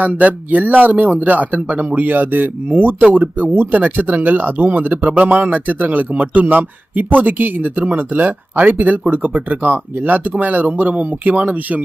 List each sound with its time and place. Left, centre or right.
0.0 s speech: right